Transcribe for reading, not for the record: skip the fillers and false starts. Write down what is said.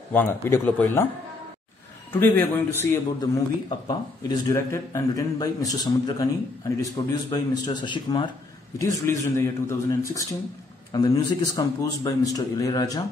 வாங்க வீடியோக்குள்ளே போயிடலாம். Today we are going to see about the movie Appa. It is directed and written by Mr. Samuthirakani and it is produced by Mr. Sasikumar. It is released in the year 2016 and the music is composed by Mr. Ilaiyaraaja.